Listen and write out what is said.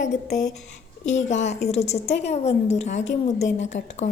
ಆಗುತ್ತೆ. ಈಗ ಇದ್ರ ಜೊತೆಗೆ ಒಂದು ರಾಗಿ ಮುದ್ದೆನ ಕಟ್ಕೊಂಡು.